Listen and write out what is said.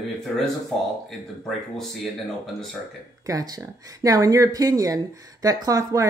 If there is a fault, the breaker will see it and open the circuit. Gotcha. Now, in your opinion, that cloth wire